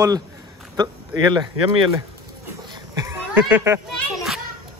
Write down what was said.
तो ये ले यम्मी, ये ले।